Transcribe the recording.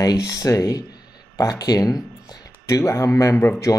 AC back in, do our member of joint.